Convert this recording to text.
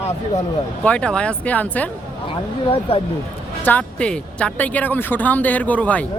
আছি ভালো ভাই। কয়টা ভাই আজকে আনছেন? আনছি ভাই চারটে। চারটে। চারটাই কিরকম সুঠাম দেহের গরু ভাই?